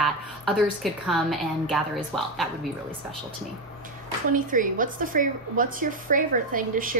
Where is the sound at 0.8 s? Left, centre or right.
Centre.